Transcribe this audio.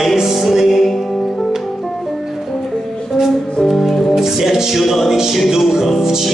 И сны всех чудовищ и духов.